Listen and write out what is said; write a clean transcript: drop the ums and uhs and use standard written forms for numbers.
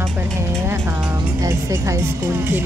पर है एलसिक high school की।